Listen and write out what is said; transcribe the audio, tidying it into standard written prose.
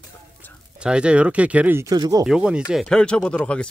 자, 이제 이렇게 게를 익혀주고 요건 이제 펼쳐보도록 하겠습니다.